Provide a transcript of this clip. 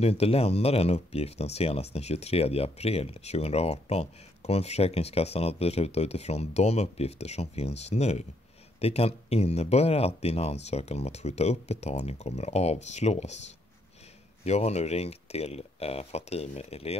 Du inte lämnar den uppgiften senast den 23 april 2018 kommer Försäkringskassan att besluta utifrån de uppgifter som finns nu. Det kan innebära att din ansökan om att skjuta upp betalning kommer avslås. Jag har nu ringt till Fatime.